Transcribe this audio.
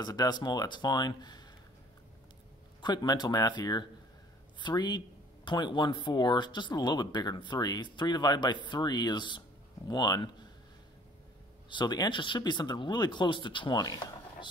As a decimal, that's fine. Quick mental math here. 3.14, just a little bit bigger than 3. 3 divided by 3 is 1. So the answer should be something really close to 20.